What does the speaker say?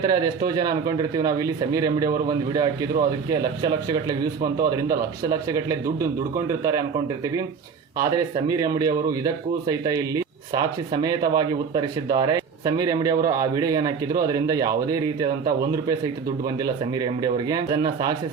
ಅದೆಷ್ಟೋ ಜನ ಅನ್ಕೊಂಡಿರ್ತೀವಿ ನಾವು ಇಲ್ಲಿ, ಸಮೀರ್ ಎಮ್ಡಿ ಅವರು ಒಂದು ವಿಡಿಯೋ ಹಾಕಿದ್ರು, ಅದಕ್ಕೆ ಲಕ್ಷ ಲಕ್ಷಗಟ್ಟಲೆ ವ್ಯೂಸ್ ಬಂತು, ಅದರಿಂದ ಲಕ್ಷ ಲಕ್ಷಗಟ್ಟಲೆ ದುಡ್ಡು ದುಡ್ಕೊಂಡಿರ್ತಾರೆ ಅನ್ಕೊಂಡಿರ್ತೀವಿ. ಆದರೆ ಸಮೀರ್ ಎಮ್ಡಿ ಅವರು ಇದಕ್ಕೂ ಸಹಿತ ಇಲ್ಲಿ ಸಾಕ್ಷಿ ಸಮೇತವಾಗಿ ಉತ್ತರಿಸಿದ್ದಾರೆ. ಸಮೀರ್ ಎಮ್ಡಿ ಅವರು ಆ ವಿಡಿಯೋ ಏನ್ ಹಾಕಿದ್ರು, ಅದರಿಂದ ಯಾವುದೇ ರೀತಿಯಾದಂತಹ 1 ರೂಪಾಯಿ ಸಹಿತ ದುಡ್ಡು ಬಂದಿಲ್ಲ ಸಮೀರ್ ಎಮ್ಡಿ ಅವರಿಗೆ. ಅದನ್ನ ಸಾಕ್ಷಿ.